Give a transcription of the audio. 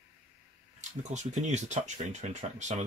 And of course we can use the touchscreen to interact with some of